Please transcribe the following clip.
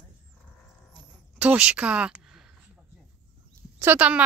Tośka! Co tam ma?